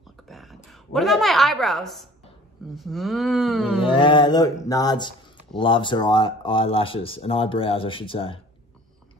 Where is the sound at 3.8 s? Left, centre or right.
Centre.